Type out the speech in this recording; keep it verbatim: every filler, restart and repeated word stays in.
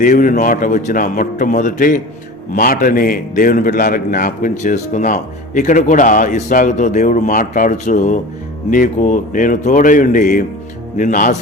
దేవుని నోట వచ్చిన మొట్టమొదటి మాటని దేవుని బిడ్డలారా జ్ఞాపకం చేసుకుందాం. ఇక్కడ కూడా ఇస్సాకుతో దేవుడు మాట్లాడుచు, నీకు నేను తోడై ఉండి నిన్ను.